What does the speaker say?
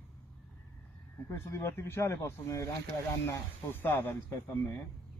Con questo tipo artificiale posso tenere anche la canna spostata rispetto a me.